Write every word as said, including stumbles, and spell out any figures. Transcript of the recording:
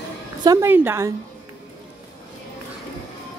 Saan ba yung daan?